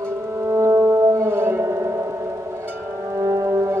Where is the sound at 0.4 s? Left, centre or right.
Right.